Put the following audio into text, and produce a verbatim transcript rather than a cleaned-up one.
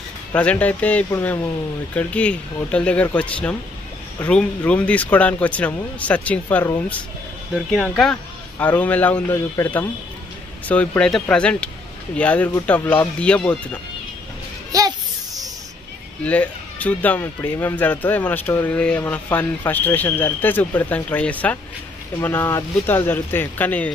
Present అయితే ఇప్పుడు మేము ఇక్కడికి హోటల్ దగ్గరకు వచ్చినాం. రూమ్ రూమ్ తీసుకోవడానికి వచ్చినాము. Searching for rooms. దొరికినాక ఆ రూమ్ ఎలా ఉందో చూపెడతాం. సో ఇప్పుడైతే ప్రజెంట్ యాదగిరిగుట్ట వ్లాగ్ తీయబోతున్నాం. లే చూద్దాం ఇప్పుడు ఏమేమి జరుగుతుందో. ఏమైనా స్టోరీ, ఏమైనా ఫన్, ఫస్ట్రేషన్ జరిగితే చూపెడతానికి ట్రై చేస్తా. ఏమైనా అద్భుతాలు జరిగితే కానీ.